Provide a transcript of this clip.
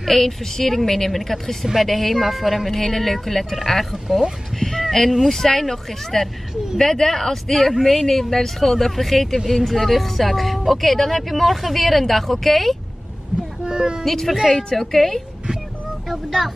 Één versiering meenemen. En ik had gisteren bij de HEMA voor hem een hele leuke letter A gekocht. En moest zij nog gisteren wedden, als die hem meeneemt naar school, dan vergeet hem in zijn rugzak. Oké, dan heb je morgen weer een dag, oké? Niet vergeten, oké? Elke dag.